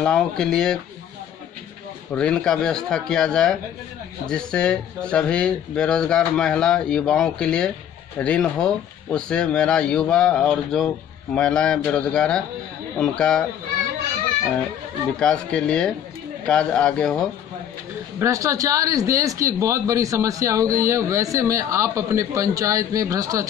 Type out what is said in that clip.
महिलाओं के लिए ऋण का व्यवस्था किया जाए, जिससे सभी बेरोजगार महिला युवाओं के लिए ऋण हो, उससे मेरा युवा और जो महिलाएं बेरोजगार हैं उनका विकास के लिए कार्य आगे हो। भ्रष्टाचार इस देश की एक बहुत बड़ी समस्या हो गई है। वैसे में आप अपने पंचायत में भ्रष्टाचार।